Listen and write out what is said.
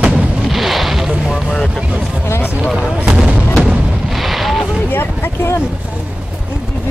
Nothing more American than Can I see the Yep, I can.